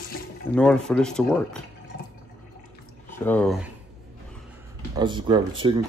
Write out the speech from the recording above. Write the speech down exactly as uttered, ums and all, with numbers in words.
in order for this to work. So I just grabbed a chicken.